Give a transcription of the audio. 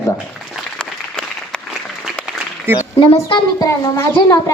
नमस्कार मित्रांनो, माझे नाव.